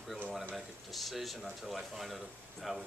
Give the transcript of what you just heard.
Really want to make a decision until I find out how we